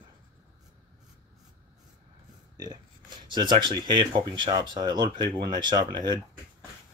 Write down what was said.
Yeah. So it's actually hair popping sharp. So a lot of people, when they sharpen their head,